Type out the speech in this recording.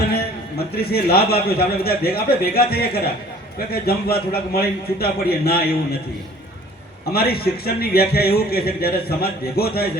મંત્રીશ્રીએ લાભ આપ્યો છે. આપણે બધા ભેગા થઈએ ખરા કે જમવા થોડાક મળીને છૂટા પડીએ, ના, એવું નથી. અમારી શિક્ષણની વ્યાખ્યા એવું કહે છે કે જ્યારે સમાજ ભેગો થાય છે.